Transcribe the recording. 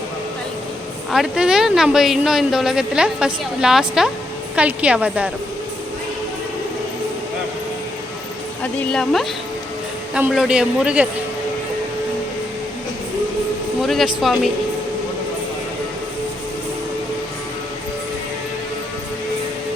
அடுத்தது நம்ம இன்னும் இந்த உலகத்தில் ஃபஸ்ட் லாஸ்ட்டாக கல்கி அவதாரம். அது இல்லாமல் நம்மளுடைய முருகர் சுவாமி.